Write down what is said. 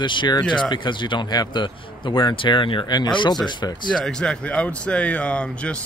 This year, just because you don't have the wear and tear and your shoulders fixed. Yeah, exactly. I would say just